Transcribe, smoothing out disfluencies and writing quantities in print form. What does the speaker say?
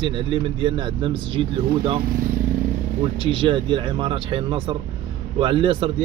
على اليمين ديالنا عندنا مسجد الهدى والاتجاه ديال عمارات حي النصر، وعلى اليسار.